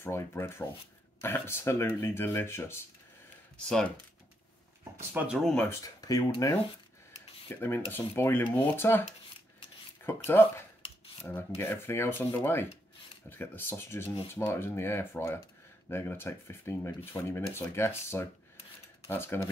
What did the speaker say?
Fried breadfruit. Absolutely delicious. So, spuds are almost peeled now. Get them into some boiling water, cooked up, and I can get everything else underway. I have to get the sausages and the tomatoes in the air fryer. They're going to take 15, maybe 20 minutes, I guess. So that's going to be